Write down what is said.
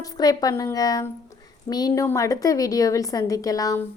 Subscribe பண்ணுங்கள். மீண்டும் அடுத்த வீடியோவில் சந்திக்கலாம்.